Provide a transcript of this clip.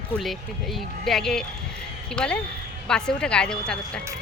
কোলে এই ব্যাগে কি বলে বাসে উঠে গায়ে দেবো চাদরটা।